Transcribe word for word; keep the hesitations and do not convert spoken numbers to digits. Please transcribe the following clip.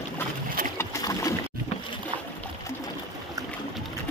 (no speech)